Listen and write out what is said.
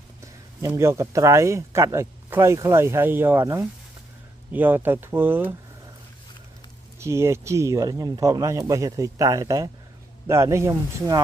ខ្ញុំយកកត្រៃកាត់ឲ្យខ្លីៗហើយយកអាហ្នឹងយកទៅធ្វើជាជីបាទខ្ញុំធម្មតាខ្ញុំបេះធ្វើតែដល់នេះខ្ញុំស្ងោ។